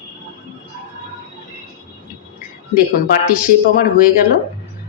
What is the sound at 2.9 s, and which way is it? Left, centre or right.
Speech, left.